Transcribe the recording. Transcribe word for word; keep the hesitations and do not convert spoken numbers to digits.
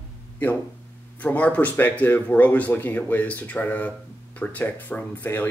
You know, from our perspective, we're always looking at ways to try to protect from failure.